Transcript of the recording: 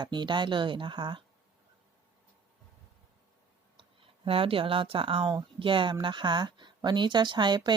บนี้ได้เลยนะคะ แล้วเดี๋ยวเราจะเอาแยมนะคะ วันนี้จะใช้เป็